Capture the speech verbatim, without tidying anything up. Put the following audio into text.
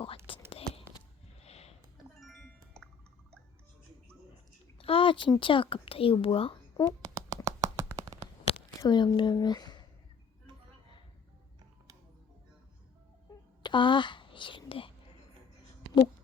것 같은데. 아, 진짜 아깝다. 이거 뭐야? 어? 잠깐만. 아, 싫은데. 목.